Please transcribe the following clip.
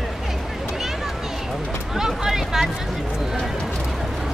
브로콜리 맞추신 분.